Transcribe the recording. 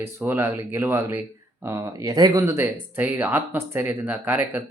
ಸೋಲಾಗಲಿ ಗೆಲುವಾಗಲಿ ಎದೆಗುಂದದೆ ಆತ್ಮಸ್ಥೈರ್ಯದಿಂದ ಕಾರ್ಯಕರ್ತ.